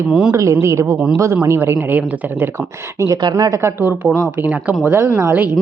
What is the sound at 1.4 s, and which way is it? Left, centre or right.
Speech, right.